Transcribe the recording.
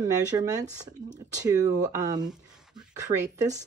Measurements to create this.